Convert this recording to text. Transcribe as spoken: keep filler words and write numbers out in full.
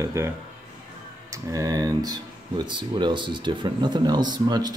There. And let's see what else is different. Nothing else much.